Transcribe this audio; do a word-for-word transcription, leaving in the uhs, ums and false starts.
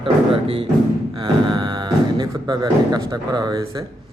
আর কি নিখুঁতভাবে আর কি কাজটা করা হয়েছে।